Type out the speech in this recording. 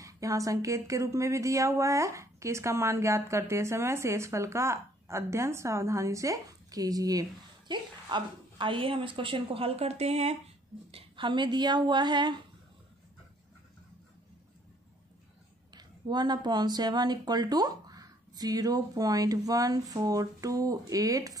यहाँ संकेत के रूप में भी दिया हुआ है कि इसका मान ज्ञात करते समय शेषफल का अध्ययन सावधानी से कीजिए। ठीक, अब आइए हम इस क्वेश्चन को हल करते हैं। हमें दिया हुआ है 1/7 equal to 0.1428।